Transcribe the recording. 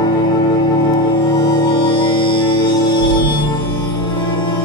(no speech)